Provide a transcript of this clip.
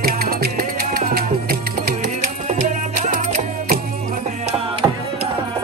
आवेला।